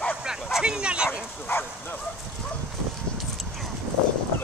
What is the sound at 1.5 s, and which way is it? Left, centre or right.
Speech, left.